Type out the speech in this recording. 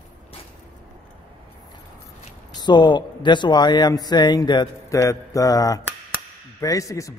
So that's why I am saying that basic is